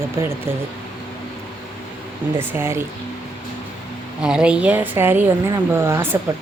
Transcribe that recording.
எடுத்தது இந்த சேரீ. நிறைய சேரீ வந்து நம்ம ஆசைப்பட்டு.